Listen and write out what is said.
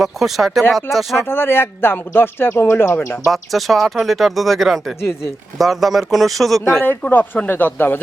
লক্ষ ষাটে বাচ্চা 1,60,000 এক দাম, 10 টাকা কম হলে হবে না। বাচ্চা সহ 18 লিটার দুধের গ্যারান্টি। জি জি। দরদামের কোনো সুযোগ নেই। না, এর কোনো অপশন নেই দরদাম।